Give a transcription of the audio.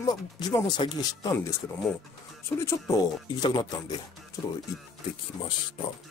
自分はもう最近知ったんですけども、それちょっと行きたくなったんで、ちょっと行ってきました。